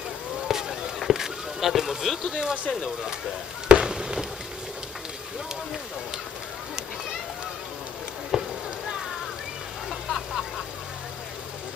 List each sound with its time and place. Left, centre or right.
0.4 s a sound: centre
2.7 s speech: centre
3.6 s fireworks: centre
8.3 s chop: centre
9.8 s vehicle: centre